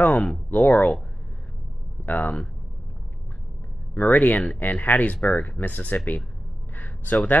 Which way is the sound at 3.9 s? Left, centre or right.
Left.